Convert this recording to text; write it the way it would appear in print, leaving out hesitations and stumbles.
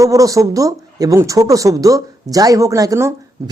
বড় শব্দ এবং ছোট শব্দ যাই হোক না কেন।